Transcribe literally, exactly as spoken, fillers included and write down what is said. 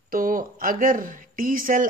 तो अगर T cell.